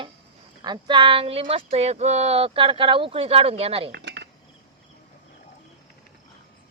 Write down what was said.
आणि चांगली मस्त एक कडकडा उकळी काढून घेणार आहे.